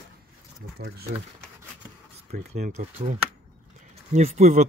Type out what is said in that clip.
No także spęknięta tu. Nie wpływa.